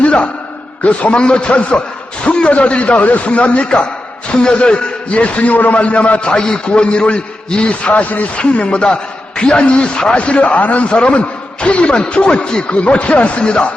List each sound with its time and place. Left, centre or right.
0.0 s a sound: left
0.9 s a man's voice: left
8.4 s a man's voice: left